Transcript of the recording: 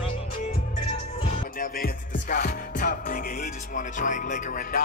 But never entered the sky. Tough nigga, he just wanna drink liquor and die.